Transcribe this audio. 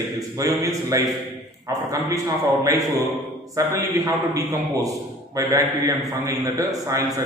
Cycles. Bio means life. After completion of our life, certainly we have to decompose by bacteria and fungi in that soil.